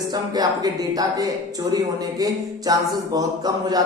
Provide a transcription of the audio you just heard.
System के आपके data के चोरी होने के चांसेस बहुत कम हो जाते।